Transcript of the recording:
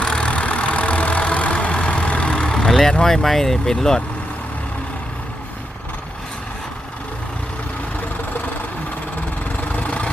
คันแล่นห้อยไม้นี่เป็นรถ